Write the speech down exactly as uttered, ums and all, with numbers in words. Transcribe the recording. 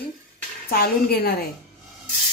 चालून घेणार आहे.